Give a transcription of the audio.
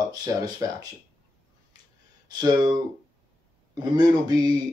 Satisfaction. So the moon will be